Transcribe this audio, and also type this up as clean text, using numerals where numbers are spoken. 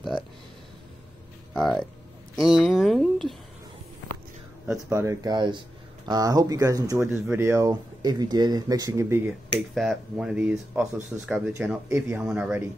That. Alright, and that's about it, guys. I hope you guys enjoyed this video. If you did, make sure you can be a big fat one of these. Also, subscribe to the channel if you haven't already.